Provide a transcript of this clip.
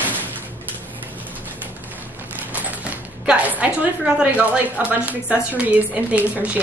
Guys, I totally forgot that I got like a bunch of accessories and things from Shein.